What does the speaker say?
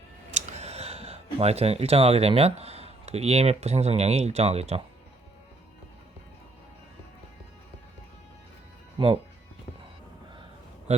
뭐 하여튼 일정하게 되면 그 EMF 생성량이 일정하겠죠. 뭐.